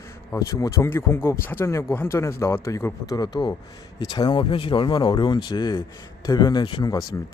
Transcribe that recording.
지금 뭐 전기 공급 사전 예고 한전에서 나왔던 이걸 보더라도 이 자영업 현실이 얼마나 어려운지 대변해 주는 것 같습니다.